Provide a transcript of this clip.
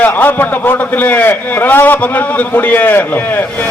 ஆர்ப்பாட்ட போராட்டத்திலே திரளாக பங்கெடுக்கக்கூடிய.